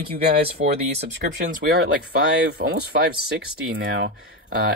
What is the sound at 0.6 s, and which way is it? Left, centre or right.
Speech, right.